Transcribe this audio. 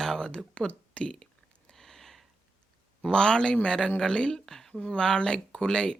அதாவது பொத்தி. வாழை மரங்களில் வாழைக்குலை.